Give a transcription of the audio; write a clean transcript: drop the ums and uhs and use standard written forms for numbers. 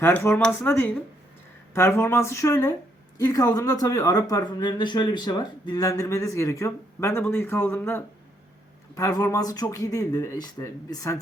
Performansına değinim. Performansı şöyle. İlk aldığımda tabii Arap parfümlerinde şöyle bir şey var. Dinlendirmeniz gerekiyor. Ben de bunu ilk aldığımda performansı çok iyi değildi. İşte.